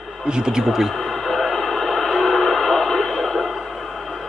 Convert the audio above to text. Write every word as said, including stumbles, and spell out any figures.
J'ai pas tout compris.